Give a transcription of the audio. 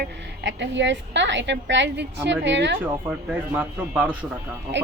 একটা hair spa, এটার price দিচ্ছে ভাইয়ারা আমরা দিয়ে দিচ্ছি অফার প্রাইস মাত্র 1200 টাকা।